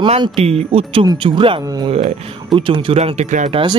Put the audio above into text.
Di ujung jurang degradasi.